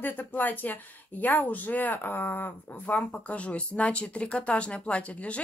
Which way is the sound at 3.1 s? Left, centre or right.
Left.